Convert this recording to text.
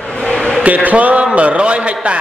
គេធ្វើ100ហិកតា។